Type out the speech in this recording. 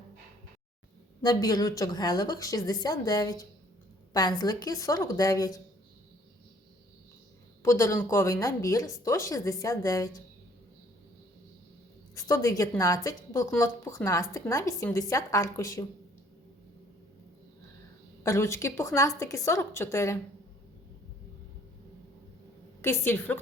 Набір ручок гелевих 69. Пензлики 49. Подарунковий набір 169. 119 блокнот пухнастик на 80 аркушів. Ручки пухнастики 44. Кисіль.